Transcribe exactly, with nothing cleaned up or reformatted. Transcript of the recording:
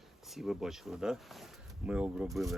Всі ви бачили, да? Ми обробили.